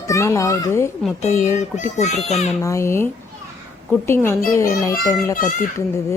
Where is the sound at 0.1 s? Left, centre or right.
Centre.